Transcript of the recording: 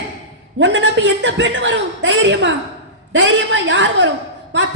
உன்னை நம்பி எந்த பெண்ணு வரும்? தைரியமா தைரியமா யார் வரும்?